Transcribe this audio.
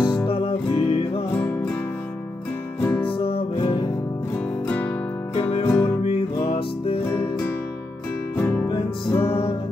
La vida saber que me olvidaste, pensar.